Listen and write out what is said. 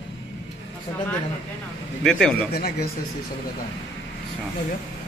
सब देना। देते हैं उन लोग। देना गैस से सब रहता है। अच्छा।